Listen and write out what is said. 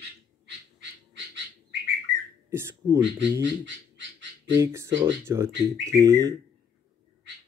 School भी एक साथ जाते थे।